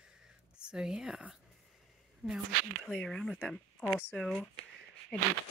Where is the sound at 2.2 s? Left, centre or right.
Right.